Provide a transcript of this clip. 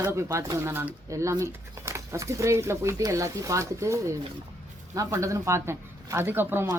தான் போய் பார்த்துட்டு வந்தேன் நான் எல்லாமே. ஃபஸ்ட்டு ப்ரைவேட்டில் போயிட்டு எல்லாத்தையும் பார்த்துட்டு என்ன பண்ணுறதுன்னு பார்த்தேன். அதுக்கப்புறமா.